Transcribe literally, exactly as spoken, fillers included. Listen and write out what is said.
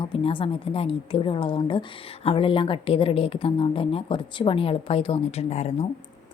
പിന്നെ ആ സമയത്ത് എന്റെ അനിയത്തി ഇവിടെ ഉള്ളതുകൊണ്ട് അവളെല്ലാം കട്ട് ചെയ്ത് റെഡിയാക്കി തന്നതുകൊണ്ട് തന്നെ കുറച്ച് പണി എളുപ്പമായി തോന്നിയിട്ടുണ്ടായിരുന്നു.